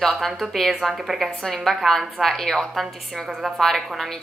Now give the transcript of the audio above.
Do tanto peso, anche perché sono in vacanza e ho tantissime cose da fare con amici.